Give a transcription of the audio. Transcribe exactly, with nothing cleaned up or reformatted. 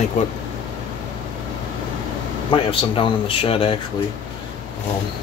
Think what might have some down in the shed actually. Um,